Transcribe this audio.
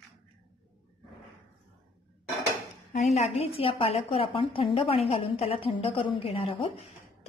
आणि लागलीच या पालकवर आपण थंड पाणी घालून त्याला थंड करून घेणार आहोत.